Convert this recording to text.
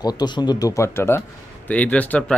কত সুন্দর দোপাট্টাটা। তো এই ড্রেসটার